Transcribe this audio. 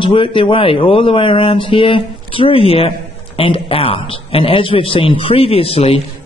Work their way all the way around here, through here, and out. And as we've seen previously,